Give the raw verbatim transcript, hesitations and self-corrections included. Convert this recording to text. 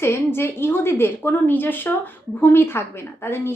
যে ইহুদিদের কোনো নিজস্ব ভূমি থাকবে না, তাদের।